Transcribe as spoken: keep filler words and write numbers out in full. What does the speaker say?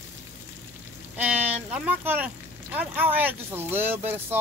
And I'm not gonna, I'll add just a little bit of salt.